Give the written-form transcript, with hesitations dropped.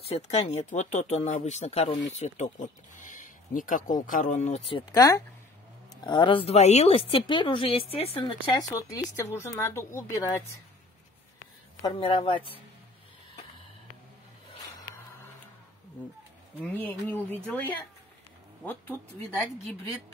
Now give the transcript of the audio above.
Цветка нет. Вот тот он обычно коронный цветок. Вот никакого коронного цветка. Раздвоилась. Теперь уже, естественно, часть вот листьев уже надо убирать, формировать. Не увидела я. Вот тут, видать, гибрид.